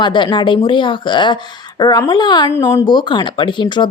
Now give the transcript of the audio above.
மத நடைமுறையாக ரமலான் நோன்பு காணப்படுகின்றது.